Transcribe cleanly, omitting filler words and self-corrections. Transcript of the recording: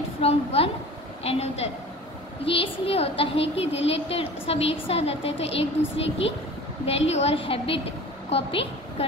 From one another. ये इसलिए होता है कि रिलेटेड सब एक साथ रहते हैं तो एक दूसरे की वैल्यू और हैबिट कॉपी।